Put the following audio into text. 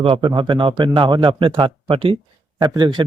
Open হবে না। Open না হলে আপনি third party application.